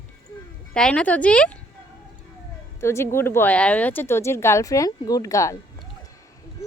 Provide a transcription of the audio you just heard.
তাই না Toji? Toji good boy, আর ওই হচ্ছে তোজির girlfriend, good girl.